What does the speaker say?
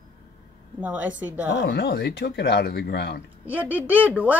No, I see the. Oh, no, they took it out of the ground. Yeah, they did. Why?